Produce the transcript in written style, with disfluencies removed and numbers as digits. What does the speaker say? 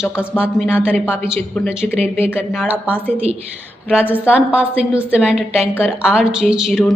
ચોક્કસ બાતમીના આધારે પાવી જેતપુર નજીક રેલવે ગરનાળા પાસેથી રાજસ્થાન પાસિંગનું cement tanker RJ 0.